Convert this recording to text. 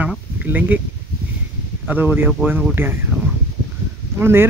കാണാം, ഇല്ലെങ്കിൽ അത് മതി, അത് പോയെന്ന് കൂട്ടിയാൽ നമ്മൾ നേരിട്ട്.